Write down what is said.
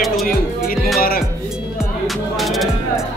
To you, Eid Mubarak.